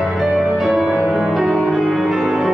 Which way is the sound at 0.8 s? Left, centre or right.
Right.